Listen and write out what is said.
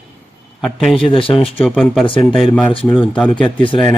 88.54 percentile marks मिळवून तालुक्यात तिसरा.